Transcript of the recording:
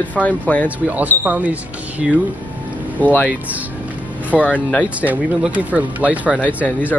Find plants. We also found these cute lights for our nightstand. We've been looking for lights for our nightstand. These are